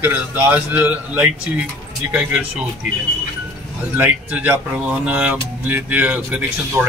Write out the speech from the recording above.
आज लाईटची जी काही गैरसोय होती आहे, आज लाईटचं ज्याप्रमाणे म्हणजे ते कनेक्शन तोडायला.